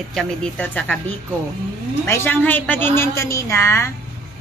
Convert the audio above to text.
Kami dito sa Kabiko. May Shanghai pa din yan kanina.